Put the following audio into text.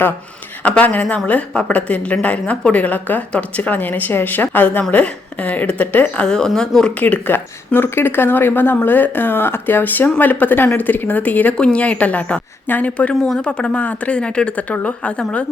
കേട്ടോ. അപ്പോൾ അങ്ങനെ നമ്മൾ പപ്പടത്തിലുണ്ടായിരുന്ന പൊടികളൊക്കെ തുടച്ച് കളഞ്ഞതിന് ശേഷം അത് നമ്മൾ എടുത്തിട്ട് അത് ഒന്ന് നുറുക്കിയെടുക്കുക. നുറുക്കിയെടുക്കുക എന്ന് പറയുമ്പോൾ നമ്മൾ അത്യാവശ്യം വലുപ്പത്തിലാണ് എടുത്തിരിക്കുന്നത്, തീരെ കുഞ്ഞായിട്ടല്ല കേട്ടോ. ഞാനിപ്പോൾ ഒരു 3 പപ്പടം മാത്രമേ ഇതിനായിട്ട് എടുത്തിട്ടുള്ളൂ. അത് നമ്മൾ